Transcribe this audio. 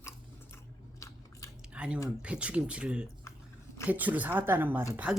아니면 배추김치를 배추를 사왔다는 말을.